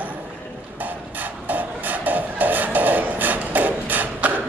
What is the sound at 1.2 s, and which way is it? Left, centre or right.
Music, right.